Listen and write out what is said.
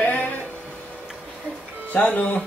Shanu.